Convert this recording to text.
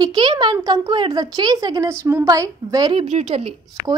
He came and conquered the chase against Mumbai very brutally, scoring.